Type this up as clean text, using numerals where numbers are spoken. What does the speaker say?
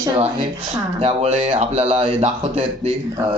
आहे, त्यामुळे आपल्याला हे दाखवता येत नाही.